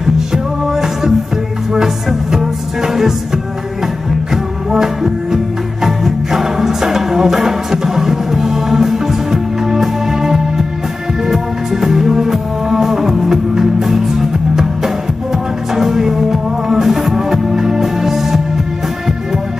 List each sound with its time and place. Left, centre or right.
0.0 s music: centre
4.6 s music: centre